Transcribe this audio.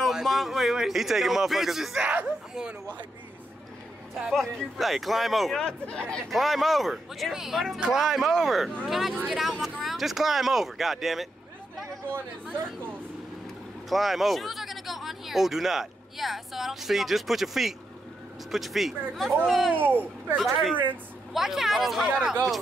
Mom, wait, wait. He taking motherfuckers. I'm going to YB's. Fuck you. Hey, climb over. Climb over. What you mean? Climb over. Can I just get out and walk around? Just climb over, God damn it. This nigga going in circles. Climb over. Shoes are gonna go on here. Oh, do not. Yeah, so I don't See, just put your feet. Just put your feet. Oh, Put your feet. Why can't I just hop out?